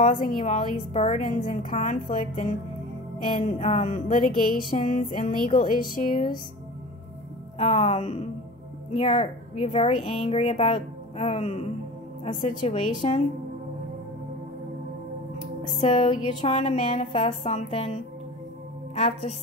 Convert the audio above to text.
Causing you all these burdens and conflict and litigations and legal issues. You're very angry about a situation. So you're trying to manifest something after.